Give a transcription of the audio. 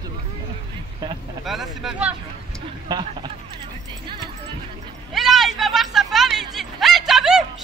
Bah là c'est ma vie, tu vois. Et là, il va voir sa femme et il dit: Hé, t'as vu?